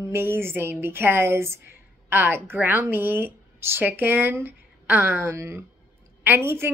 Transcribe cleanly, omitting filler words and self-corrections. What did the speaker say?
Amazing because ground meat, chicken, anything.